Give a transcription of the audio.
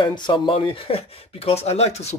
Some money because I like to support.